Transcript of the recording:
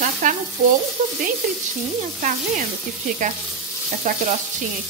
Já tá no ponto, bem fritinha, tá vendo que fica essa crostinha aqui?